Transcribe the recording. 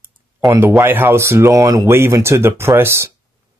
on the White House lawn, waving to the press.